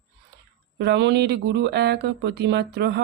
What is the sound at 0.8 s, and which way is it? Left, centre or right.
Speech, right.